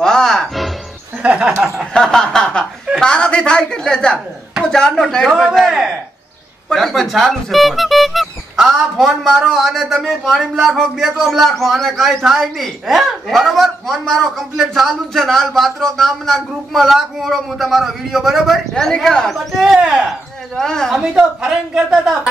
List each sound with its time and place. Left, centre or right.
0.0 s music: centre
1.2 s a woman's voice: centre
2.0 s a woman's voice: centre
20.9 s a woman's voice: centre